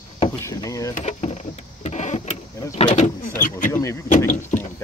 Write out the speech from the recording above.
Push it in, and it's basically simple. I mean, if you can take this thing